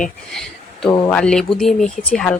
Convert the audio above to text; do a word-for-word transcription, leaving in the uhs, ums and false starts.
তো আর লেবু দিয়ে মেখেছি হালকা।